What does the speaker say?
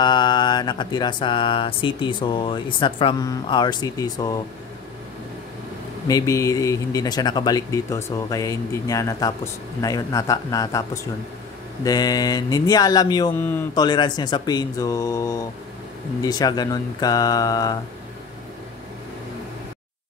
Nakatira sa city, so it's not from our city, so maybe hindi na siya nakabalik dito, so kaya hindi niya natapos yun. Then hindi niya alam yung tolerance niya sa pain, so hindi siya ganun ka.